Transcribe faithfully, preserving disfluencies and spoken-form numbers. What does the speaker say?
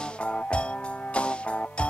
(no speech)